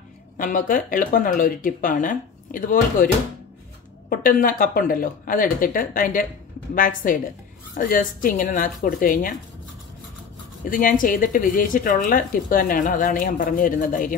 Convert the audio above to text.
നമുക്ക് എളുപ്പമെന്നുള്ളൊരു ടിപ്പാണ്. ഇതുപോലൊരു പൊട്ടുന്ന കപ്പുണ്ടല്ലോ, അതെടുത്തിട്ട് അതിന്റെ ബാക്ക് സൈഡ് അത് ജസ്റ്റ് ഇങ്ങനെ നാക്കി കൊടുത്തു കഴിഞ്ഞാൽ, ഇത് ഞാൻ ചെയ്തിട്ട് വിജയിച്ചിട്ടുള്ള ടിപ്പ് തന്നെയാണ്, അതാണ് ഞാൻ പറഞ്ഞു തരുന്നത് ധൈര്യം.